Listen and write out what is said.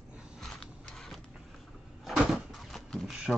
Shuffle.